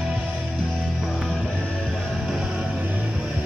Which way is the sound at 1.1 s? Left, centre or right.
Centre.